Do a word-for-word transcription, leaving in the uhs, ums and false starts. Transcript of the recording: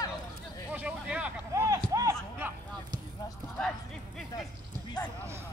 Može uđe jaka.